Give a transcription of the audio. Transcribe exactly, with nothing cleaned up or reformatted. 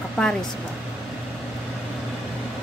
Kapares ba?